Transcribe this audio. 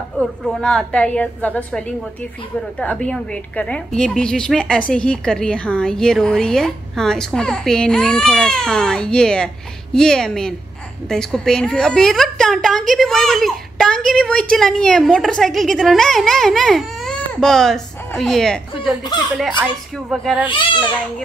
रोना आता है या ज़्यादा स्वेलिंग होती है, फीवर होता है। अभी हम वेट कर रहे हैं। ये बीच बीच में ऐसे ही कर रही है, हाँ ये रो रही है, हाँ इसको मतलब पेन when थोड़ा, हाँ ये है मेन, तो इसको पेन फील। अभी तो टांगे भी वही वाली, टांगे भी वही चलानी है मोटरसाइकिल की तरह, ना ना ना, बस ये है। तो जल्दी से पहले आइस क्यूब वगैरह लगाएंगे।